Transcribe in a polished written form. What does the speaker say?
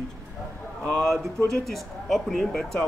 The project is opening, but